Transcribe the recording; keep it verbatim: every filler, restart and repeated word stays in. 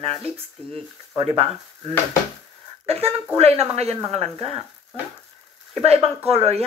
Na lipstick. O, di ba? Mm. Ganda ng kulay ng mga yan, mga langga. Oh? Iba-ibang color yan.